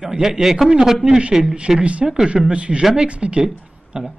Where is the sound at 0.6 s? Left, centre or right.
Right.